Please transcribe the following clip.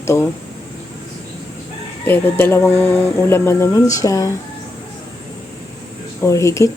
To. Pero dalawang ulaman naman siya. Or higit.